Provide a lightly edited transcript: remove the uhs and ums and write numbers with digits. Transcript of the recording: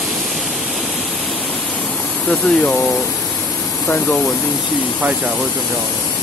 这是有三轴稳定器，拍起来会更漂亮。